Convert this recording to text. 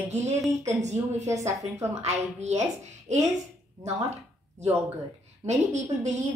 Regularly consume if you're suffering from IBS is not yogurt. Many people believe